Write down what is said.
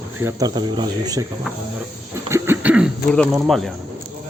Fiyatlar tabii biraz yüksek ama onlar burada normal yani.